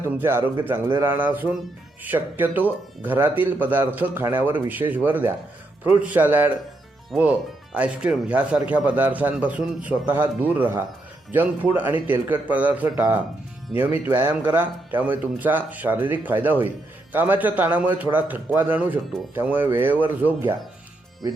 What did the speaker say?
तुमचे आरोग्य चांगले राहणार असून शक्यतो घरातील पदार्थ खाण्यावर विशेष भर द्या. फ्रूट सॅलड व आईस्क्रीम ह्यासारख्या पदार्थांपासून स्वतः दूर राहा. जंक फूड आणि तेलकट पदार्थ टाळा. नियमित व्यायाम करा, त्यामुळे तुमचा शारीरिक फायदा होईल. कामाच्या ताणामुळे थोडा थकवा जाणवू शकतो, त्यामुळे वेळेवर झोप घ्या.